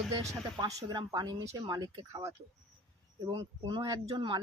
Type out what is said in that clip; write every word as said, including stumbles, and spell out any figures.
ওদের সাথে পাঁচশো গ্রাম পানি মিশিয়ে মালিককে খাওয়াতো এবং কোনো একজন মালিক।